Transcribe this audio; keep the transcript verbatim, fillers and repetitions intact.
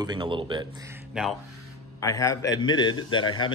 Moving a little bit. Now, I have admitted that I haven't